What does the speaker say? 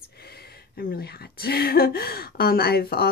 I'm really hot. I've